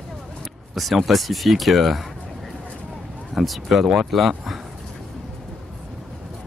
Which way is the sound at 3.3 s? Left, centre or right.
Centre.